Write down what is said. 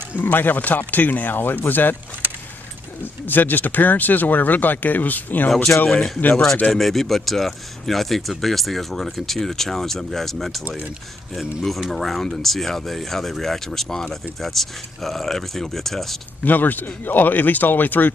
Might have a top two now. Was that just appearances or whatever? It looked like it was, you know, Joe and that was today maybe, but you know, I think the biggest thing is we're going to continue to challenge them guys mentally and move them around and see how they react and respond. I think that's everything will be a test. In other words, at least all the way through.